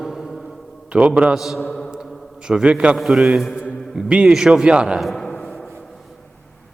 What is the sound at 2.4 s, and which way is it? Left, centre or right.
A man's voice, centre.